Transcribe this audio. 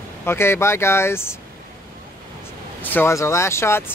Okay, bye guys. So as our last shots,